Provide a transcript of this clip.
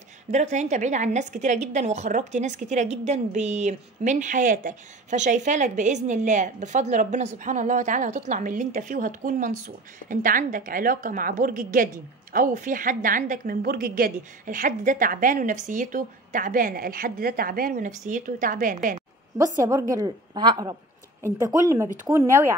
لدرجة ان انت بعيد عن ناس كتيرة جدا وخرجت ناس كتيرة جدا من حياتك. فشايفه لك بإذن الله بفضل ربنا سبحانه الله وتعالى هتطلع من اللي انت فيه وهتكون منصور. انت عندك علاقة مع برج الجدي، أو في حد عندك من برج الجدي، الحد ده تعبان ونفسيته تعبانة، الحد ده تعبان ونفسيته تعبانة. بص يا برج العقرب، انت كل ما بتكون ناوي.